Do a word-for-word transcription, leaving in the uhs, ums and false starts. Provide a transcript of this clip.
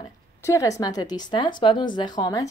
توی قسمت distance باید اون ضخامتی.